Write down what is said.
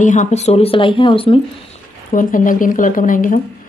यहाँ पर 16 सिलाई है और उसमें 1 फंदा ग्रीन कलर का बनाएंगे हम।